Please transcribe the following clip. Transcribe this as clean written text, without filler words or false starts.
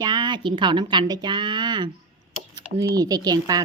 จ้า กินข้าวนำกันเด้อจ้า นี่ได้แกงปลา